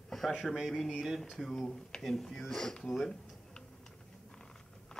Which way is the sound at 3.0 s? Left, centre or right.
Centre.